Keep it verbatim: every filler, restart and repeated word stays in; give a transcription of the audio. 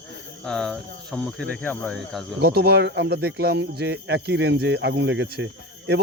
আহ, সম্মুখে রেখে আমরা এই কাজগুলো। গতবার আমরা দেখলাম যে একই রেঞ্জে আগুন লেগেছে।